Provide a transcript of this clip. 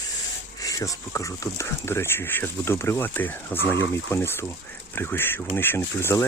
Зараз покажу. Тут, до речі, зараз буду обривати, знайомій понесу, пригощу. Вони ще не півзелені.